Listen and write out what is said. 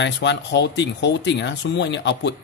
-1 whole thing, whole thing ah, semua ini output.